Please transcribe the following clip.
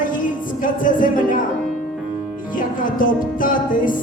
Українська це земля, яка топтатись.